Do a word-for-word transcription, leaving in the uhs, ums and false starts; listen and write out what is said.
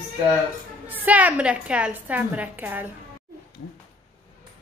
Szemre kell, szemre kell.